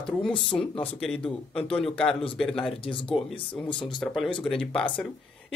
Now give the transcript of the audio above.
O Mussum, nosso querido Antônio Carlos Bernardes Gomes, o Mussum dos Trapalhões, o grande pássaro.